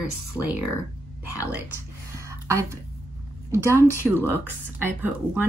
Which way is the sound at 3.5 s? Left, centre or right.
Centre.